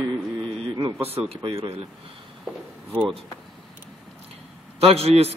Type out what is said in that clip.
Ну, по ссылке по URL. Вот. Также есть.